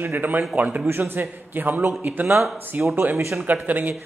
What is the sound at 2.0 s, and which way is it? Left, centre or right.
Speech, right.